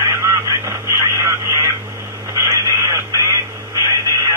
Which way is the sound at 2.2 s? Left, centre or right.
Right.